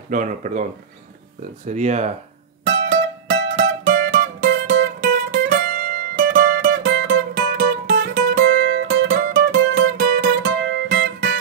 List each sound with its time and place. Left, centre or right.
0.1 s speech: right
1.7 s speech: right
2.6 s music: right